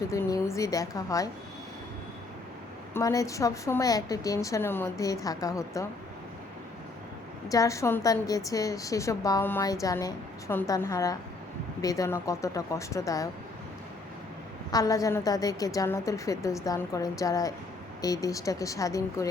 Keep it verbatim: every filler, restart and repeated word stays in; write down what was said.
শুধু নিউজই দেখা হয়, মানে সব সময় একটা টেনশনের মধ্যেই থাকা হতো। যার সন্তান গেছে সেসব বাবা মাই জানে সন্তান হারা বেদনা কতটা কষ্টদায়ক। আল্লাহ যেন তাদেরকে জান্নাতুল ফেরদৌস দান করেন, যারা এই দেশটাকে স্বাধীন করে।